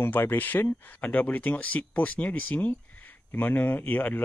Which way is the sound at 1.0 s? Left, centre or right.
Left.